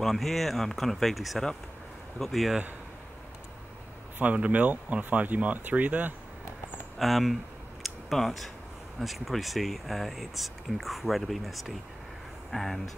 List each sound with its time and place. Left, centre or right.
0.0 s speech: centre
4.2 s speech: right
7.0 s speech: centre
7.8 s tick-tock: centre
9.0 s speech: centre